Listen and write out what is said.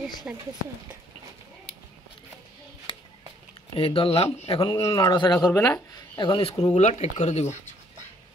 এই ধরলাম, এখন নড়াচড়া করবে না, এখন স্ক্রুগুলো টাইট করে দিব।